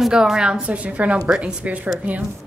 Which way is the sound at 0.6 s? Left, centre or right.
Right.